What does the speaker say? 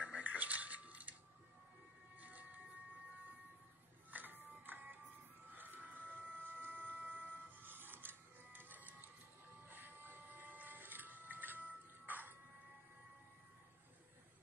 Merry Christmas.